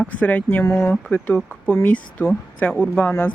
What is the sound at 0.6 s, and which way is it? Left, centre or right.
Speech, left.